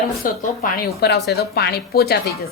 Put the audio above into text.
મૂકશો તો પાણી ઉપર આવશે, તો પાણી પોચા થઈ જશે.